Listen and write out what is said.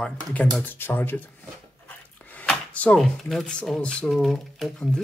You cannot charge it. So let's also open this.